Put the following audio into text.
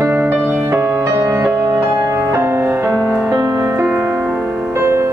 (no speech)